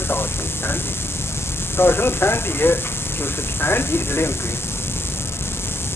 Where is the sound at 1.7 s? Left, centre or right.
Left.